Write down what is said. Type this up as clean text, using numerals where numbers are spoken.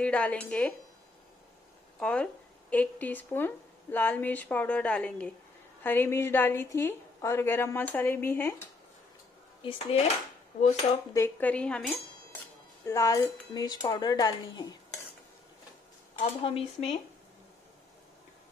डालेंगे और 1 टीस्पून लाल मिर्च पाउडर डालेंगे। हरी मिर्च डाली थी और गरम मसाले भी हैं, इसलिए वो सब देखकर ही हमें लाल मिर्च पाउडर डालनी है। अब हम इसमें।